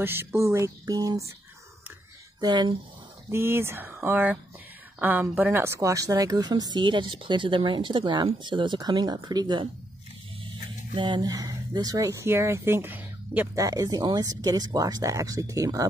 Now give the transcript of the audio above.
Bush Blue Lake beans. Then these are butternut squash that I grew from seed. I just planted them right into the ground, so those are coming up pretty good. Then this right here, I think, yep, that is the only spaghetti squash that actually came up.